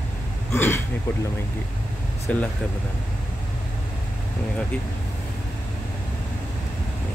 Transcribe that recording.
මේ පොඩි ළමයින්ගේ සෙල්ලම් කරන තැන. මේ වගේ.